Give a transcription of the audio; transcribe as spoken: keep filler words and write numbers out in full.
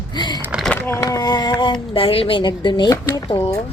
Ayan. Dahil may nag-donate nito.